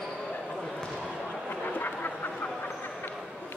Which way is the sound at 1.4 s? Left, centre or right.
Left.